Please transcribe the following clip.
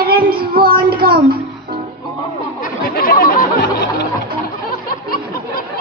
Parents won't come.